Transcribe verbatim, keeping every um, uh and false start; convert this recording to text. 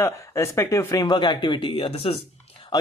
Respective framework activity. Uh, this is